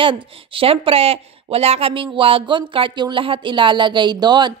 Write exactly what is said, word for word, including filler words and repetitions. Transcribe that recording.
Syempre, wala kaming wagon cart, yung lahat ilalagay doon.